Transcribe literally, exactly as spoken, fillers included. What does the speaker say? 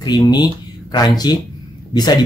Creamy, crunchy, bisa di.